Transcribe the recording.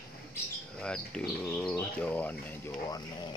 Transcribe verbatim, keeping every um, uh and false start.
Aduh, jone jone.